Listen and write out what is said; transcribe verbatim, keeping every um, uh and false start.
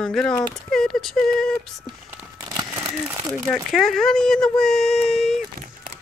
Good old potato chips. We got cat honey in the way.